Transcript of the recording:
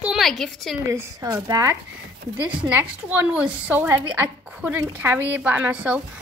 All my gifts in this bag. This next one was so heavy I couldn't carry it by myself.